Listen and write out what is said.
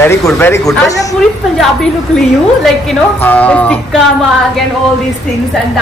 Very good, very good. आज मैं पूरी पंजाबी लुक ली हूँ, like you know, tikka mark and all these things and.